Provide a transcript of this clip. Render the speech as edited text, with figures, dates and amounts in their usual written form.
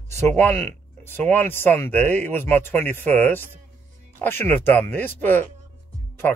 So one Sunday, it was my 21st. I shouldn't have done this, but fuck.